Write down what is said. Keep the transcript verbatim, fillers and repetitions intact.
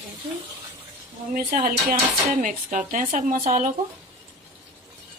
हम इसे हल्के आंच से मिक्स करते हैं सब मसालों को।